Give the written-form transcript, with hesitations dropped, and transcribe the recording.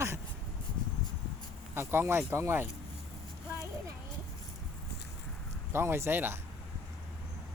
เอากล้องไว้ กล้องไว้ กล้องอยู่ไหน กล้องไว้ไสล่ะ?